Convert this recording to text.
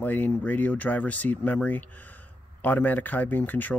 Lighting, radio driver seat memory, automatic high beam control.